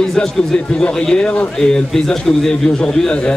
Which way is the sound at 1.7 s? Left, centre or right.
Centre.